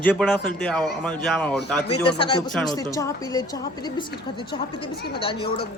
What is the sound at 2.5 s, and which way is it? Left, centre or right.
Speech, centre.